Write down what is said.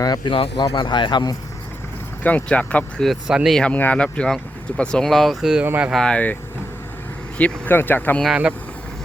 ครับพี่น้องเรามาถ่ายทำ เครื่องจักรครับคือซันนี่ทำงานครับพี่น้องจุดประสงค์เราคือมาถ่าย คลิปเครื่องจักรทำงานครับ